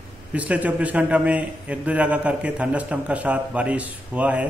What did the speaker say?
पिछले 24 घंटा में एक दो जगह करके थंडरस्टॉर्म का साथ बारिश हुआ है।